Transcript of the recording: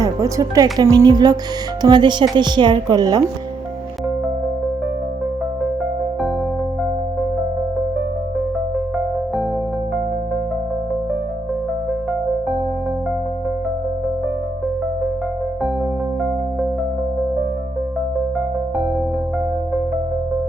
থাকো। ছোট্ট একটা মিনি ব্লগ তোমাদের সাথে শেয়ার করলাম।